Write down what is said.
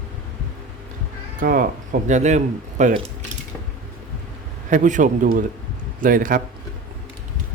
ก็ผมจะเริ่มเปิด ให้ผู้ชมดู เลยนะครับ